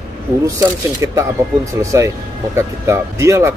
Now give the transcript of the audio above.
Urusan sengketa apapun selesai, maka dialah.